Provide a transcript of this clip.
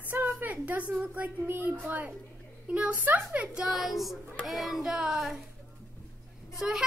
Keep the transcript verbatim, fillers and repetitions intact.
Some of it doesn't look like me, but you know, some of it does. And uh, so I